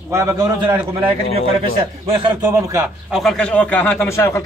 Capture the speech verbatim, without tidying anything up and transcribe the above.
خوای بە گەورە و جەلالی خۆ مەلایکەتی بێ خۆرە پێشە بۆی خەڵک تۆبە بکا، ئەو خەڵکەش ئەوە کە ها تەماشای خەڵک.